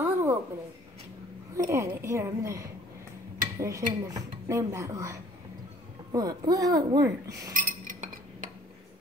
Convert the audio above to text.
Bottle opener. Look at it here. I'm gonna show the name back. Look how it works.